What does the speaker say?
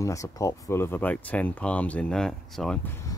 That's a pot full of about 10 palms in that. So